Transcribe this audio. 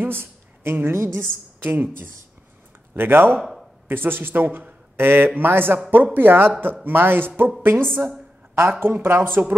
Em leads quentes. Legal? Pessoas que estão mais apropriada, mais propensa a comprar o seu produto.